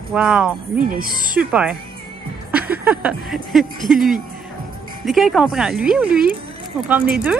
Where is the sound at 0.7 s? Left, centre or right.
Right.